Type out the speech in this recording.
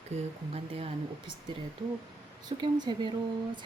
그 공간 대여하는 오피스들에도 수경 재배로.